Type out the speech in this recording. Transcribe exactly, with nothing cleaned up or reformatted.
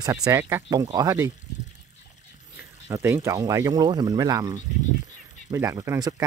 Sạch sẽ, cắt bông cỏ hết đi, rồi tuyển chọn lại giống lúa thì mình mới làm, mới đạt được cái năng suất cao.